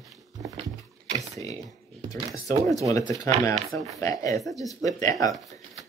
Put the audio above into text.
Let's see. Three of Swords wanted to come out so fast. I just flipped out.